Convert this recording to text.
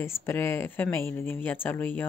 Despre femeile din viața lui.